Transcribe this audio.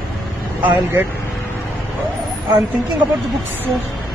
I'll get. I'm thinking about the books, sir.